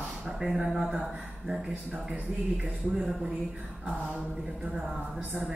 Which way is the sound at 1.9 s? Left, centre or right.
Right.